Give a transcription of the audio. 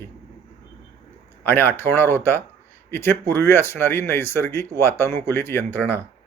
आणि आठवणार होता इथे पूर्वी असणारी नैसर्गिक वातानुकूलित यंत्रणा.